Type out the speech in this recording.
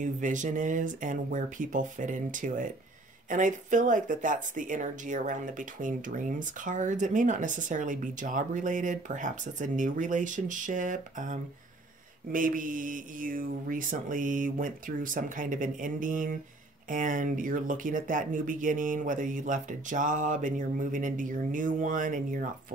Vision is and where people fit into it. And I feel like that's the energy around the Between Dreams cards. It may not necessarily be job related. Perhaps it's a new relationship. Maybe you recently went through some kind of an ending and you're looking at that new beginning, whether you left a job and you're moving into your new one and you're not